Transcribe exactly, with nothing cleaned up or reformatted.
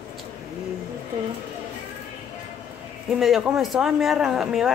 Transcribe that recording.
Y me dio comezón, me iba a, me iba.